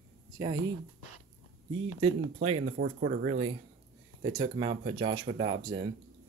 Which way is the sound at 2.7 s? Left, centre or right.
Right.